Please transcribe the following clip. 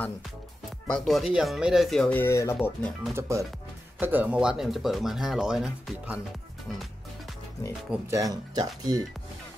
1,000 บางตัวที่ยังไม่ได้ CLA ระบบเนี่ยมันจะเปิด ถ้าเกิดเอามาวัดเนี่ยมันจะเปิดประมาณ 500 นะ4,000นี่ผมแจ้งจากที่